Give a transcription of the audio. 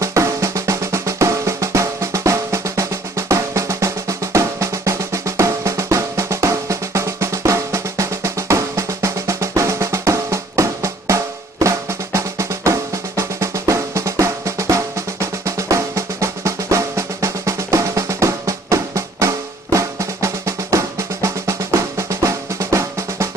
(no speech)